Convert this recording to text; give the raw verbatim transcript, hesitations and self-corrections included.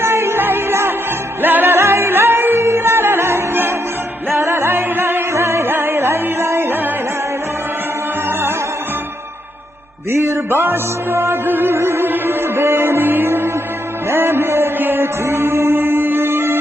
Lay la la lay lay la la lay la la lay lay lay lay lay lay lay lay la. Bir başkadır benim memleketim.